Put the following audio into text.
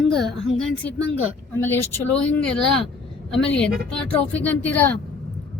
ಹಂಗ ಅನ್ಸಿತ್ ನಂಗೆ. ಆಮೇಲೆ ಎಷ್ಟು ಚಲೋ ಹಿಂಗೆಲ್ಲ. ಆಮೇಲೆ ಎಂಥ ಟ್ರಾಫಿಕ್ ಅಂತೀರಾ.